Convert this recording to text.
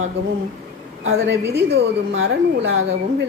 அதனை விதிதோதும் அறநூலாகவும்.